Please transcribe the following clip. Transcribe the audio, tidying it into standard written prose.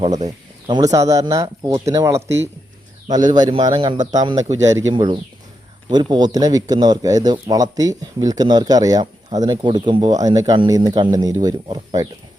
ഉള്ളത്. നമ്മൾ സാധാരണ പോത്തിനെ വളർത്തി നല്ലൊരു വരുമാനം കണ്ടെത്താമെന്നൊക്കെ വിചാരിക്കുമ്പോഴും ഒരു പോത്തിനെ വിൽക്കുന്നവർക്ക്, അതായത് വളർത്തി വിൽക്കുന്നവർക്ക് അറിയാം, അതിനെ കൊടുക്കുമ്പോൾ അതിന്റെ കണ്ണിൽ നിന്ന് കണ്ണുനീര് വരും ഉറപ്പായിട്ടും.